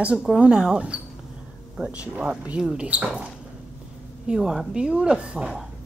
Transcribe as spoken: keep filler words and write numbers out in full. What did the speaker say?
Hasn't grown out, but you are beautiful. You are beautiful.